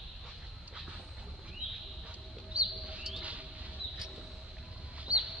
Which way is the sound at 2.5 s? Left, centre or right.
Right.